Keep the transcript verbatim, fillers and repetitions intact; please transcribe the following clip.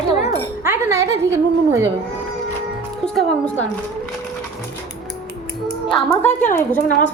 এটা না, এটা ঠিক নুন নুন হয়ে যাবে। ফুচকা ভাঙ মুস্কান। এ, আমার গায়ে কেন? আমি নামাজ।